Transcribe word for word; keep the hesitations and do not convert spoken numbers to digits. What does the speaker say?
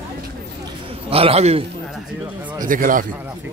هلا حبيبي، يعطيك العافية.